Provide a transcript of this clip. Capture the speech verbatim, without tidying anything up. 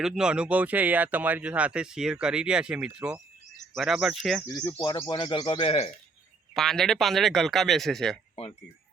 ખેડૂતનો અનુભવ છે એ આ તમારી જો સાથે શેર કરી રહ્યા છે મિત્રો, બરાબર છે. બીજું શું, પોરે પોરે ગલકો બે હે. પાંદડે પાંદડે ગલકા બેસે છે. કોણથી?